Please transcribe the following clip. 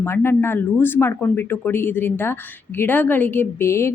ಮಣ್ಣನ್ನು ಲೂಸ್ ಮಾಡ್ಕೊಂಡ್ಬಿಟ್ಟು ಕೊಡಿ. ಇದರಿಂದ ಗಿಡಗಳಿಗೆ ಬೇಗ.